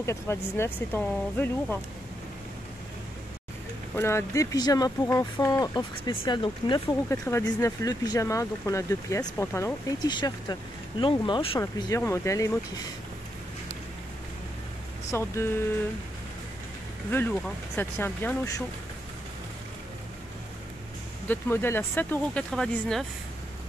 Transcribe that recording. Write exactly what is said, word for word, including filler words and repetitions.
quatre-vingt-dix-neuf, c'est en velours. On a des pyjamas pour enfants, offre spéciale, donc neuf euros quatre-vingt-dix-neuf le pyjama. Donc on a deux pièces, pantalon et t-shirt. Longue moche, on a plusieurs modèles et motifs. Sorte de velours, hein. Ça tient bien au chaud. D'autres modèles à sept euros quatre-vingt-dix-neuf.